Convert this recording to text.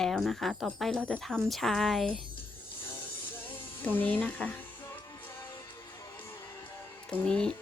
แล้วนะคะ ต่อไปเราจะทำชาย ตรงนี้นะคะ ตรงนี้